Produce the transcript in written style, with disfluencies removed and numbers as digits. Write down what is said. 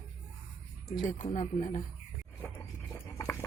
দেখুন আপনারা।